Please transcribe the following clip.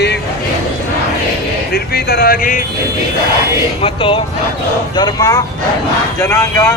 ನಿರ್ಭೀತರಾಗಿ ಮತ್ತು ಧರ್ಮ, ಜನಾಂಗ.